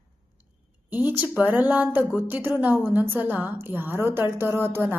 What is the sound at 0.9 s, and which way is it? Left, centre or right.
A woman's voice, right.